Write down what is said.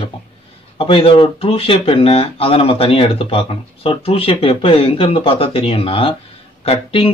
இருக்கும். அப்போ இதோட ட்ரூ ஷேப் என்ன, அதை நம்ம தனியாக எடுத்து பார்க்கணும். So true shape எப்போ எங்கேருந்து பார்த்தா தெரியும்னா, கட்டிங்.